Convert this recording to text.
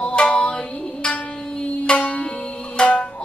い。